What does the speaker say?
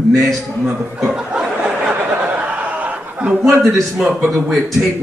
Nasty motherfucker. No wonder this motherfucker wear tape.